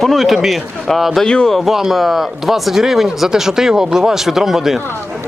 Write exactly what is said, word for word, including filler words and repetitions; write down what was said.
Пропоную тобі, а, даю вам е, двадцять гривень за те, що ти його обливаєш відром води.